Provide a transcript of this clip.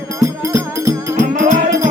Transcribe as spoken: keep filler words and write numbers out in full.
అమ్మవారు.